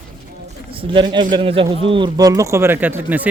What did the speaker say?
Sizlarning evlaringizga huzur, bolluk va barakatlik nasib.